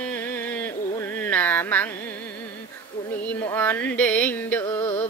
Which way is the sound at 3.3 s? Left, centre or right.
Centre.